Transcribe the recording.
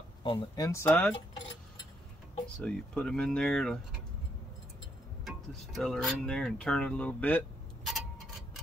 On the inside. So you put them in there to put this feller in there and turn it a little bit.